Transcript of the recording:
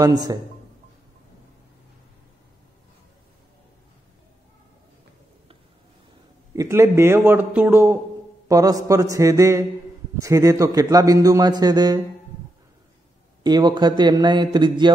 બનશે. એટલે બે વર્તુળો પરસ્પર છેદે, છેદે તો કેટલા બિંદુમાં છેદે? એ વખતે એમના ત્રિજ્યા.